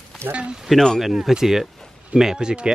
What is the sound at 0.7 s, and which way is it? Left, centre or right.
Speech, centre.